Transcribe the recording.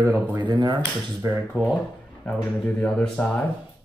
Little bleed in there, which is very cool. Now we're gonna do the other side.